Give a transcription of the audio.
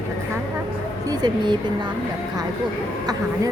นะคะที่จะมีเป็นร้านแบบขายพวกอาหารเนี่ย